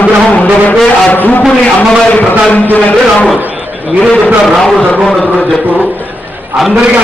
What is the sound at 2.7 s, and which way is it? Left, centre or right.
Speech, left.